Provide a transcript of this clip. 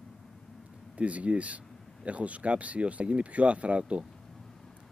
Της γης. Έχω σκάψει ώστε να γίνει πιο αφράτο.